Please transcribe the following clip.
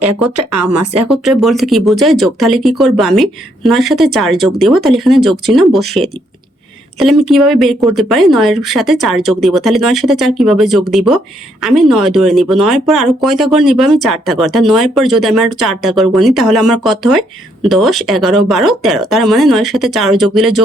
একত্রে আম আছে। একত্রে বলতে কি বোঝায়? যোগ। তাহলে কি করবো আমি 9-এর সাথে 4 যোগ দিব, তাহলে এখানে যোগ চিহ্ন বসিয়ে দিব। তাহলে আমি কিভাবে বের করতে পারি? 9-এর সাথে 4 যোগ দিব। তাহলে 9-এর সাথে 4 কিভাবে যোগ দিব? আমি 9 ধরে নিব। 9-এর পর আরো কয়টা ঘর নিব আমি? 4টা ঘর। তাহলে 9-এর পর যদি আমি আরো 4টা ঘর গণি তাহলে আমার কত হয়? 10, 11, 12, 13। তার মানে 9-এর সাথে 4 যোগ দিলে যোগ।